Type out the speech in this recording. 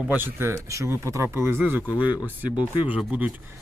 Побачите, що ви потрапили знизу, коли ось ці болти вже будуть.